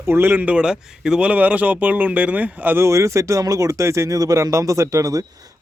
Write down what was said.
ഉള്ളിലുണ്ട് ഇവിടെ. ഇതുപോലെ വേറെ ഷോപ്പുകളിലുണ്ടായിരുന്നു. അത് ഒരു സെറ്റ് നമ്മൾ കൊടുത്തയച്ച് കഴിഞ്ഞാൽ ഇതിപ്പോൾ രണ്ടാമത്തെ സെറ്റാണിത്.